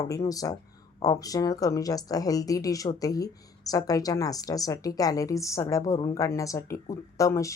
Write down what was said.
आवडीनुसार, ऑप्शनल, कमी जास्त. हेल्दी डिश होते ही सकाळच्या नाश्त्यासाठी, कॅलरीज सगळ्या भरून काढण्यासाठी उत्तम अशी.